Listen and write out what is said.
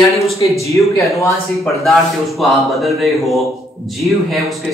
यानी उसके जीव के अनुवांशिक पदार्थ है उसको आप बदल रहे हो, जीव है उसके।